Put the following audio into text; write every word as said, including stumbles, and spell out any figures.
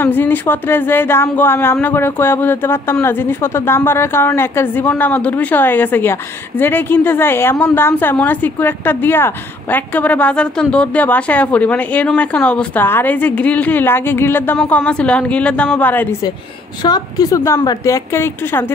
জিনিসপত্রের যে দাম গো, আমি আমনা করে কয়া বুঝাতে পারতাম না। জিনিসপত্রের দাম বাড়ার কারণে একটা জীবনটা আমার দুর্বিষহ হয়ে গেছে গিয়া। যেটাই কিনতে যাই এমন দাম চাই, মনে হয় সিকুর একটা দিয়া একেবারে বাজারে তো দৌড় দিয়া বাসায় পড়ি, মানে এরম এখন অবস্থা। আর এই যে গ্রিল টিল, আগে গ্রিলের দামও কম ছিল, এখন গ্রিলের দামও বাড়াই দিছে, সব কিছুর দাম বাড়তে একেবারে একটু শান্তি।